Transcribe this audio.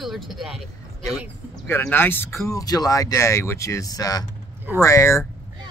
Cooler today. It's nice. We've got a nice cool July day, which is rare.